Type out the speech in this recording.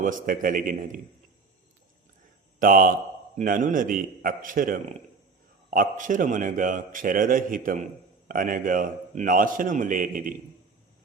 అవస్థ కలిగినది. తా ననునది అక్షరము. అక్షరమనగా క్షరరహితము, అనగా నాశనము లేనిది.